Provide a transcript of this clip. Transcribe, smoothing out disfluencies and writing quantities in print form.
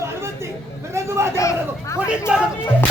60 பிறகுவா தேவலோகம்.